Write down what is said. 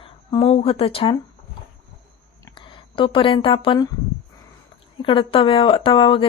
मऊ होतं छान. तोपर्यंत आपण इकडं तवा वगैरे.